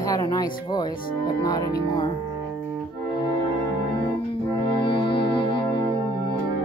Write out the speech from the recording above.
Had a nice voice, but not anymore.